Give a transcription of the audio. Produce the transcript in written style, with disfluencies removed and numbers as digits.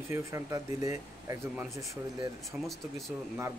ইনফিউশনটা দিলে একজন মানুষের শরীরের সমস্ত কিছু নার্ভ।